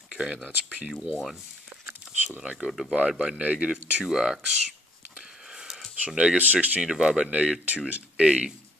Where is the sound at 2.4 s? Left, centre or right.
Centre.